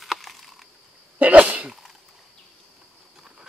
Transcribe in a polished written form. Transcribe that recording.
(no speech)